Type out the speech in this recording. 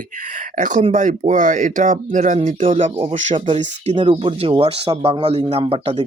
এখন ভাই এটা আপনারা নিতে হলে অবশ্যই আপনার স্ক্রিনের উপর যে হোয়াটসঅ্যাপ বাংলা লিঙ্ক নাম্বারটা।